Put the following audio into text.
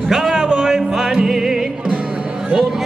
Головой поник.